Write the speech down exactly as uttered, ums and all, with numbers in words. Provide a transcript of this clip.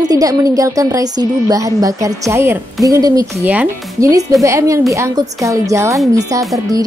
Tidak meninggalkan residu bahan bakar cair. Dengan demikian, jenis B B M yang diangkut sekali jalan bisa terdiri